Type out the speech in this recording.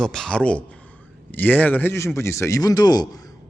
바로 예약을 해주신 분이 있어요. 이분도.